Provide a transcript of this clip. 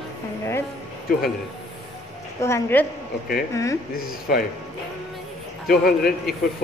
100. 200. 200. Okay. This is 5. 200 equal.